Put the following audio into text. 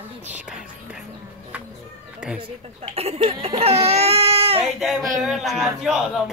Ey, déjeme ver la gaseosa.